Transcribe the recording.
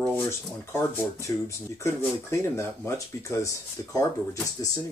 Rollers on cardboard tubes, and you couldn't really clean them that much because the cardboard would just disintegrate.